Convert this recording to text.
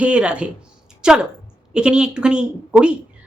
রাধে। চলো একে নিয়ে একটুখানি করি।